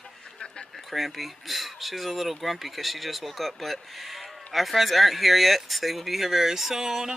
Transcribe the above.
Crampy. She's a little grumpy because she just woke up, but our friends aren't here yet. They will be here very soon.